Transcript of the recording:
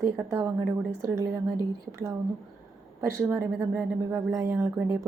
കർത്താവ് അങ്ങയുടെ കൂടെ, സ്ത്രീകളിൽ അങ്ങ് അനുഗ്രഹിക്കപ്പെട്ടവളാകുന്നു. പരിശുദ്ധ മറിയമേ, തമ്പുരാന്റെ അമ്മേ, പാപികളായ ഞങ്ങൾക്ക് വേണ്ടി.